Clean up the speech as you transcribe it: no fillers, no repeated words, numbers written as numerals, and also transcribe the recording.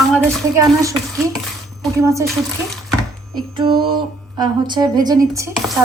বাংলাদেশ থেকে আনা শুটকি, পুঁটি মাছের শুটকি একটু হচ্ছে ভেজে নিচ্ছি।